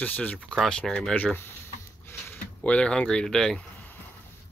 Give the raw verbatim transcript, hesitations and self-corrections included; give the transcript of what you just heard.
Just as a precautionary measure. Boy, they're hungry today.